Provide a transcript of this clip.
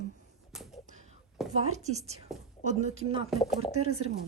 Вартість однокімнатної квартири з ремонтом.